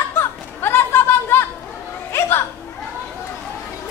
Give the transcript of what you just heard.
Merasa bangga. Ibu.